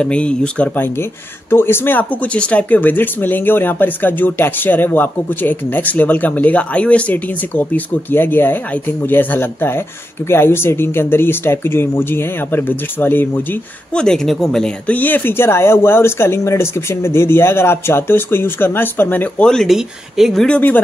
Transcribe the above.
में ही यूज कर पाएंगे। तो इसमें आपको कुछ इस टाइप के विजिट्स मिलेंगे और यहाँ पर इसका जो टेक्सचर है वो आपको कुछ एक नेक्स्ट लेवल का मिलेगा। iOS 18 से कॉपी इसको किया गया है, I think मुझे ऐसा लगता है, क्योंकि iOS 18 के अंदर ही इस टाइप के जो इमोजी हैं यहाँ पर विजिट्स वाले इमोजी वो देखने को मिले हैं। तो ये फीचर आया हुआ है और इसका लिंक मैंने डिस्क्रिप्शन में दे दिया है, अगर आप चाहते हो इसको यूज करना। इस पर मैंने ऑलरेडी एक वीडियो भी बना।